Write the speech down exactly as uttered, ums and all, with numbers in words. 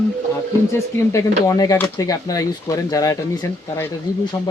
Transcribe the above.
আর princess ক্রিমটা কিন্তু অনেক আগের থেকে আপনারা ইউজ করেন, যারা এটা নিছেন তারা এটা রিভিউ সম্পর্কে।